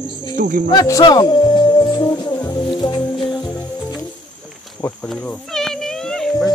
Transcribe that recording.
Tu camera. Action! Oi, kari ro.